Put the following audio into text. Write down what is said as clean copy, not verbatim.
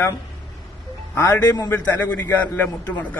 ആരുടെയും മുമ്പിൽ തലകുനിക്കാറില്ല, മുട്ടുമടക്കാറില്ല.